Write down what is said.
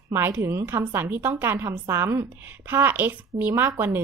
หมายถึงคำสั่งที่ต้องการทำซ้ำ ถ้า x มีมากกว่า